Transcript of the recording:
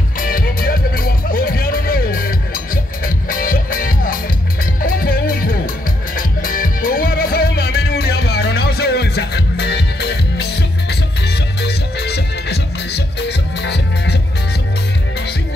Opia no no. Wompo wompo. Owu abɛfa wo maame ne wo nua baa no na wo sɛ wo nsa. So.